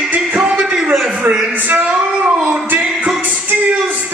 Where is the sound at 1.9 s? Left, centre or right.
Right.